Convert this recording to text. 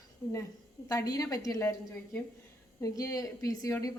പിന്നെ തടീനെ പറ്റി എല്ലാവരും ചോദിക്കും. എനിക്ക് PCOD.